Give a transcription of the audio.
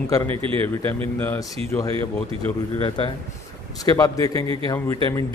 करने के लिए विटामिन सी जो है ये बहुत ही ज़रूरी रहता है। उसके बाद देखेंगे कि हम विटामिन।